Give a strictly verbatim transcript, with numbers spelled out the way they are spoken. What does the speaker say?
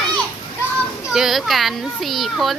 เจอกันสี่คน.